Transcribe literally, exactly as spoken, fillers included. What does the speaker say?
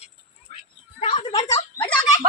যাও, বাড়ি যাও, বাড়ি যাও।